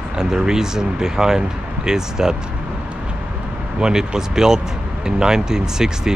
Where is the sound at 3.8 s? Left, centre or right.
Centre.